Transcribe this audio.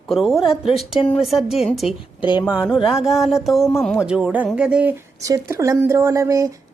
క్రూర దృష్టిని విసర్జించి ప్రేమానురాగాలతో మమ్ము జూడంగదే శత్రులంద్రోలవే.